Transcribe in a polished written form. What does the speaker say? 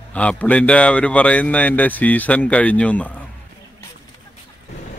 ആപ്പിളിന്റെ അവർ പറയുന്ന അതിന്റെ സീസൺ കഴിഞ്ഞു എന്നാ.